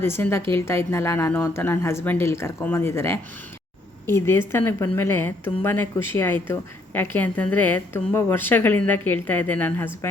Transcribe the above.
ದಿವಸದಿಂದ ಕೇಳ್ತಾ ಇದ್ನಲ್ಲ ನಾನು ಅಂತ ನನ್ನ ಹಸ್ಬೆಂಡ್ ಇಲ್ಲಿ ಕರ್ಕೊಂಬಂದಿದ್ದಾರೆ. ಈ ದೇವಸ್ಥಾನಕ್ಕೆ ಬಂದಮೇಲೆ ತುಂಬಾ ಖುಷಿ ಆಯಿತು. ಯಾಕೆ ಅಂತಂದರೆ ತುಂಬ ವರ್ಷಗಳಿಂದ ಕೇಳ್ತಾ ಇದ್ದೆ ನನ್ನ ಹಸ್ಬೆಂಡ್.